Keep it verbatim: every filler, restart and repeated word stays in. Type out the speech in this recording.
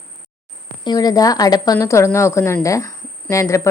ഇവിടെ ഇതാ അടപ്പൊന്ന് തുറന്ന് നോക്കുന്നുണ്ട്. നേന്ത്രപ്പഴം.